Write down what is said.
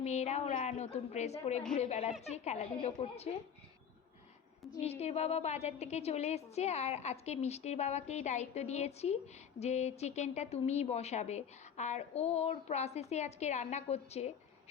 মেয়েরা ওরা নতুন ড্রেস পরে ঘুরে বেড়াচ্ছে, খেলাধুলো করছে। মিষ্টির বাবা বাজার থেকে চলে এসছে, আর আজকে মিষ্টির বাবাকেই দায়িত্ব দিয়েছি যে চিকেনটা তুমিই বসাবে, আর ও ওর প্রসেসে আজকে রান্না করছে।